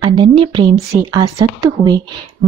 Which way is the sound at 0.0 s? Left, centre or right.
Centre.